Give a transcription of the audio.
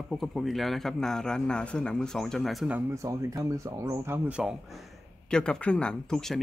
พบกับผมอีกแล้วนะครับนาร้านนาเสื้อหนังมือสองจำหน่ายเสื้อหนังมือสองสินค้ามือสองรองเท้ามือสอง เกี่ยวกับเครื่องหนังทุกชนิด